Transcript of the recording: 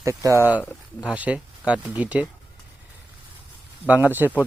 প্রত্যেকটা ঘাসে কাঠ গিটে। বাংলাদেশের।